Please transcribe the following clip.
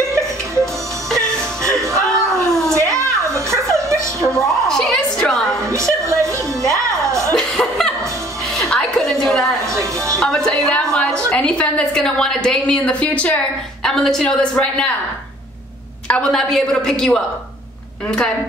Oh, damn, Crystal, you're strong. She is strong. You should let me know. I couldn't do that. I'm gonna tell you that much. Any femme that's gonna want to date me in the future, I'm gonna let you know this right now. I will not be able to pick you up. Okay?